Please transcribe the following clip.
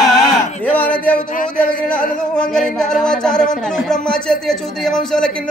దేవాన దేవతలు దేవగిరినాథులు అంగలింగాలు ఆచారవంతులు బ్రహ్మ క్షత్రియ శూద్రియ వంశాల కింద.